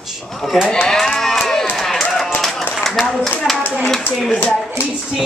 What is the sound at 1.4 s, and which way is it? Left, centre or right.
Music, centre.